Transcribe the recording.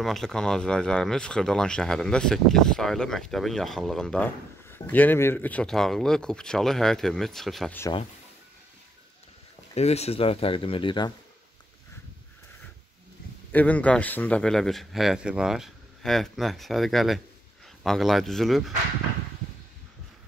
Hörmətli kanal izləyicilərimiz, Xırdalan şəhərində 8 saylı məktəbin yaxınlığında yeni bir 3 otaqlı, kupçalı həyət evimiz çıxıb satışa. Evi sizlərə təqdim edirəm. Evin qarşısında belə bir həyəti var. Həyətinə səliqəli ağlay düzülüb.